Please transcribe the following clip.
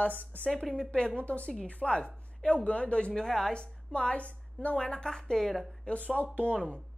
Sempre me perguntam o seguinte: Flávio, eu ganho R$ 2.000, mas não é na carteira, eu sou autônomo.